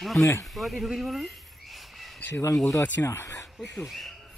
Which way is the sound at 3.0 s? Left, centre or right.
Left.